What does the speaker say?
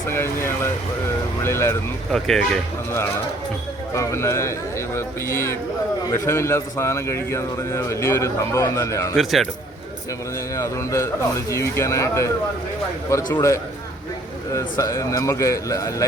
കഴിഞ്ഞ് ഞങ്ങൾ വെളിയിലായിരുന്നു. Okay okay വന്നതാണ്. അപ്പോൾ പിന്നെ ഈ വിഷമില്ലാത്ത സാധനം കഴിക്കുക എന്ന് പറഞ്ഞാൽ വലിയൊരു സംഭവം തന്നെയാണ്. തീർച്ചയായിട്ടും. ഞാൻ പറഞ്ഞു കഴിഞ്ഞാൽ അതുകൊണ്ട് നമ്മൾ ജീവിക്കാനായിട്ട് കുറച്ചുകൂടെ നമുക്ക്.